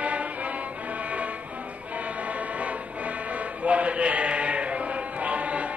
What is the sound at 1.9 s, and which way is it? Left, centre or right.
Vehicle, right.